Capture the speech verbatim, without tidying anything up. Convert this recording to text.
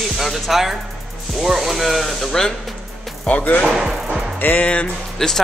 Of the tire or on the, the rim, all good. And this tire.